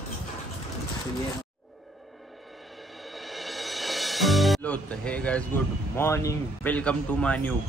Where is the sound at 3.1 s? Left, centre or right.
Centre.